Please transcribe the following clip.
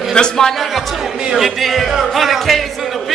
That's my nigga too. You dig? 100K's in the